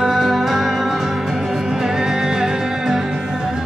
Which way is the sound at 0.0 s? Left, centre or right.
Centre.